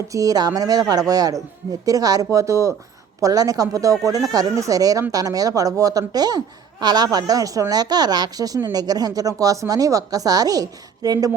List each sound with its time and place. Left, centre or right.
0.1 s a woman's voice: right